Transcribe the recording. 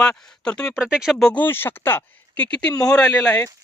तर तुम्ही प्रत्यक्ष बघू शकता की किती मोहर आलेला आहे.